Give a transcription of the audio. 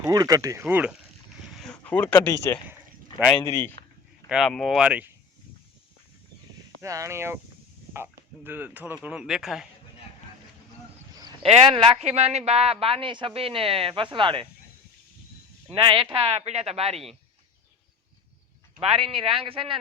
Hood કઢી, hood hood કઢી છે રાઈન્દ્રી કરા મોવારી. આણી થોડું ઘણું દેખાય. એ લાખીમાની બાની સબીને પસવાડે ના હેઠા પીડ્યા તા બારી, બારીની રાંગ છે ને.